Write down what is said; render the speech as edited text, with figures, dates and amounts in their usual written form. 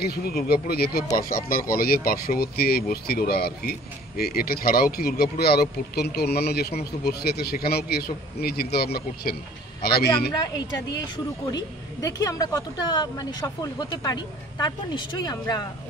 কি শুধু দুর্গাপুরে যেহেতু আপনার কলেজের পার্শ্ববর্তী এই বস্তির ওরা আর কি, এটা ছাড়াও কি দুর্গাপুরে আরও প্রত্যন্ত অন্যান্য যে সমস্ত বস্তি আছে সেখানেও কি এসব নিয়ে চিন্তা ভাবনা করছেন আগামী দিনে? আমরা এইটা দিয়ে শুরু করি, দেখি আমরা কতটা মানে সফল হতে পারি, তারপর নিশ্চয়ই আমরা।